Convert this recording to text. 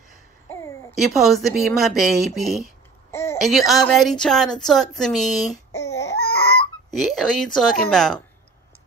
You supposed to be my baby. And you already trying to talk to me. Yeah, what are you talking about?